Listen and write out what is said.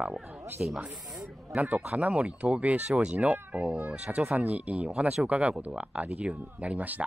をしています。なんと金森東米商事の社長さんにお話を伺うことができるようになりました。